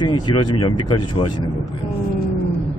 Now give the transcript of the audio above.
주행이 길어지면 연비까지 좋아지는 거고요.